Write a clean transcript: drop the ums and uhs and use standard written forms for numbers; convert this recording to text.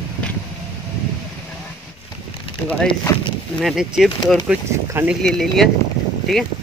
Guys मैंने chips और कुछ खाने के लिए ले लिया, ठीक है।